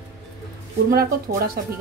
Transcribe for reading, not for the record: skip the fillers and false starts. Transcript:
मुरमुरा को थोड़ा सा भिगा।